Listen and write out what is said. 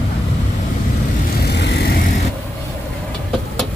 (no speech)